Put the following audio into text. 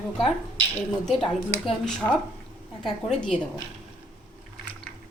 প্রকার এর মধ্যে ডালগুলোকে আমি সব এক এক করে দিয়ে দেবো।